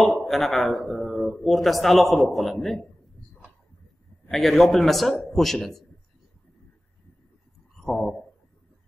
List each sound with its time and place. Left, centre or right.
0.2 s a man's voice: centre
4.3 s a man's voice: centre
7.7 s a sound: centre